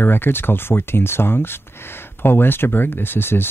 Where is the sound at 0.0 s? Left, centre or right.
Left.